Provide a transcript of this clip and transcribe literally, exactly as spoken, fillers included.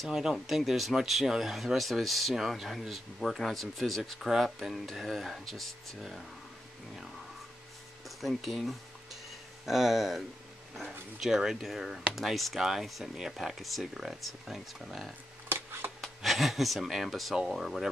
So I don't think there's much, you know, the rest of it's, you know, I'm just working on some physics crap and uh, just, uh, you know, thinking. Uh, Jared, or nice guy, sent me a pack of cigarettes, so thanks for that. Some Ambisol or whatever.